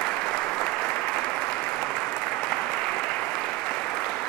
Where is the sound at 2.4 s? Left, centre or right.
Centre.